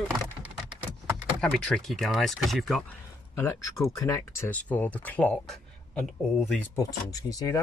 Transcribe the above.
Can be tricky, guys, because you've got electrical connectors for the clock and all these buttons. Can you see them?